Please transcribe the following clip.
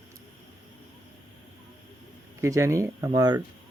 কি জানি আমার।